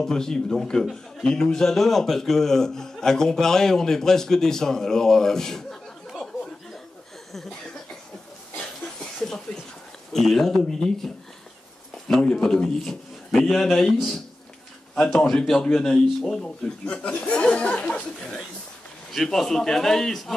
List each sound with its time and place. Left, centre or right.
0.0 s a man's voice: centre
10.1 s a man's voice: centre
12.1 s a man's voice: centre
15.0 s a man's voice: centre
16.3 s speech: centre
19.1 s a man's voice: centre